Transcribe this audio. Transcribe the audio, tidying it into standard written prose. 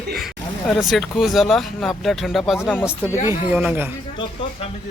अरे सेट खुश झाला ना आपल्या थंडा पाजला मस्तपैकी येऊ नका.